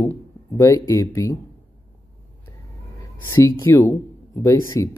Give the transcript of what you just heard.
By AP, CQ by CP.